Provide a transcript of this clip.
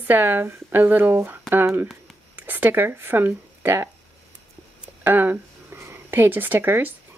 A little sticker from that page of stickers.